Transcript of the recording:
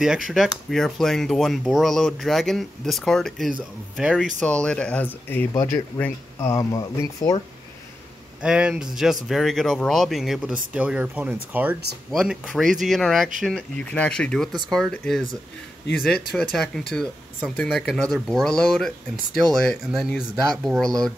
The extra deck, we are playing the one Borreload Dragon. This card is very solid as a budget link 4, and just very good overall, being able to steal your opponent's cards. One crazy interaction you can actually do with this card is use it to attack into something like another Borreload and steal it, and then use that Borreload